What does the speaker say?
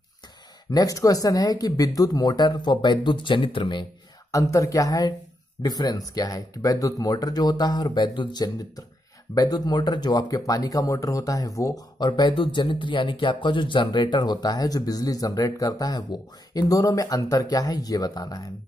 Next question है कि विद्युत मोटर व वैद्युत जनित्र में अंतर क्या है, डिफरेंस क्या है कि वैद्युत मोटर जो होता है और वैद्युत जनित्र। वैद्युत मोटर जो आपके पानी का मोटर होता है वो, और वैद्युत जनित्र यानी कि आपका जो जनरेटर होता है जो बिजली जनरेट करता है वो, इन दोनों में अंतर क्या है ये बताना है।